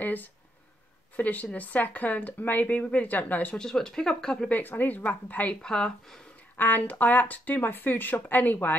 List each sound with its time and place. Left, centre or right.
0.0 s speech: left
3.5 s speech: centre
4.5 s speech: left
5.6 s speech: centre
6.5 s speech: left